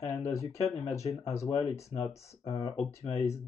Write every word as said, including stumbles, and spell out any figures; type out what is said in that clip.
And as you can imagine as well, it's not uh, optimized.